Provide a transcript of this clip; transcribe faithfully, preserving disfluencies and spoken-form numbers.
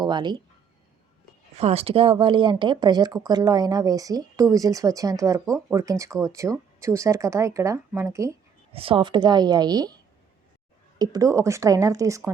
ఫాస్ట్గా అవ్వాలి అంటే ప్రెషర్ కుక్కర్లో అయినా వేసి టూ విజిల్స్ వచ్చేంత వరకు ఉడికించుకోవచ్చు. చూసారు కదా, ఇక్కడ మనకి సాఫ్ట్గా అయ్యాయి. ఇప్పుడు ఒక స్ట్రైనర్ తీసుకొని.